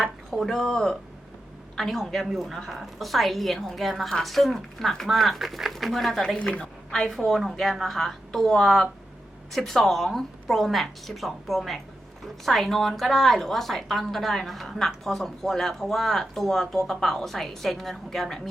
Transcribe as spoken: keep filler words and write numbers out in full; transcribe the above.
Holder อันนี้ของแกมอยู่นะคะ ใส่เหรียญของแกมนะคะ ซึ่งหนักมาก เพื่อนๆน่าจะได้ยิน iPhone ของแกมนะคะ ตัว สิบสอง Pro Max สิบสอง Pro Max ใส่นอนก็ได้หรือว่าใส่ตั้งก็ได้นะคะ หนักพอสมควรแล้ว เพราะว่าตัวตัวกระเป๋าใส่เศษเงินของแกมเนี่ย